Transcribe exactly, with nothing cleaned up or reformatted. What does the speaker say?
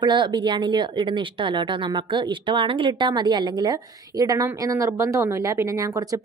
ബിരിയാണിയിൽ ഇടുന്ന ഇഷ്ടമല്ല കേട്ടോ. നമുക്ക് ഇഷ്ടമാണെങ്കിൽ ഇട്ടാൽ മതി, അല്ലെങ്കിൽ ഇടണം എന്ന് നിർബന്ധമൊന്നുമില്ല. പിന്നെ ഞാൻ കുറച്ച്.